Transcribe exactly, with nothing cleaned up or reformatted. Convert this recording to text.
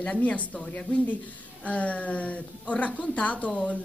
La mia storia, quindi eh, ho raccontato.